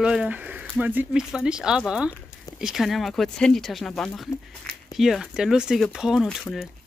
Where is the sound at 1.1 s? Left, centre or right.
Centre.